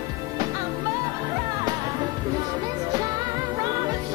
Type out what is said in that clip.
I must cry. Promise child.